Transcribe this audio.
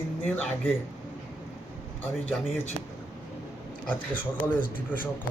3 দিন আগে আমি জানিয়েছি, আজকে সকালে এসডিপিওর সঙ্গে।